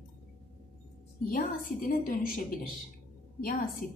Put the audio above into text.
Yağ asidine dönüşebilir. Yağ asidi.